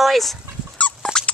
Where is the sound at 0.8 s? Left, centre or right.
Left.